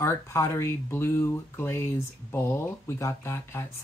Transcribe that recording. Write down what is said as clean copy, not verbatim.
Art Pottery Blue Glaze Bowl. We got that at